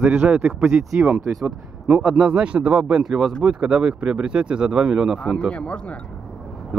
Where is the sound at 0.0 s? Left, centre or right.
Right.